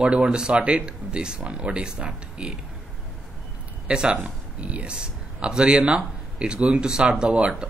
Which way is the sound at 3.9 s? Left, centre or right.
Centre.